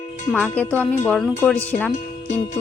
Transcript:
মাকে তো আমি বরণ করেছিলাম, কিন্তু।